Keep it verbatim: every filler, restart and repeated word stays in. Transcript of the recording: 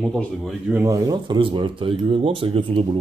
მონტაჟდება იგივენაირად, რეზბა ერთ და იგივე გვაქვს, ეგრეთ წოდებული.